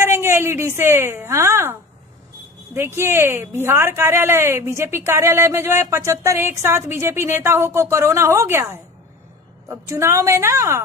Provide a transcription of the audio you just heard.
करेंगे एलईडी से। हाँ देखिए, बिहार कार्यालय, बीजेपी कार्यालय में जो है 75 एक साथ बीजेपी नेताओं को कोरोना हो गया है। तो अब चुनाव में ना।